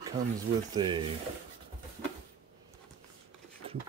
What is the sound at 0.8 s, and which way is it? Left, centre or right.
Speech, centre.